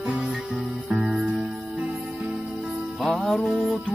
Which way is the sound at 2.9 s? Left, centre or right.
Centre.